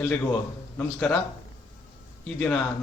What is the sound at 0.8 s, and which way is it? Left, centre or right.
Speech, centre.